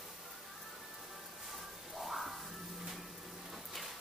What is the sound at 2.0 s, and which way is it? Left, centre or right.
Music, centre.